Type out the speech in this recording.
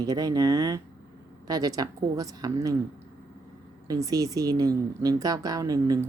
ก็ได้นะ ถ้าจะจับคู่ก็31 1441 1991 1